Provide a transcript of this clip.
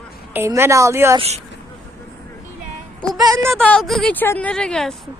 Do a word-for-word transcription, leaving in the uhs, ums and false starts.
Eymen ağlıyor. Bu benimle dalga geçenlere gelsin.